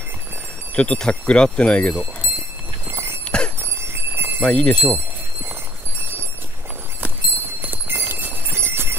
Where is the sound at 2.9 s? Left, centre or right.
Right.